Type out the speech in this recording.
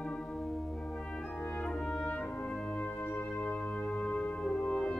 (no speech)